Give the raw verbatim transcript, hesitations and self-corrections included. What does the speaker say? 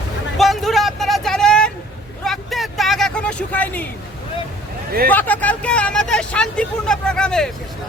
বন্ধুরা, আপনারা জানেন রক্তের দাগ এখনো শুকায়নি। গতকালকে আমাদের শান্তিপূর্ণ প্রোগ্রামে।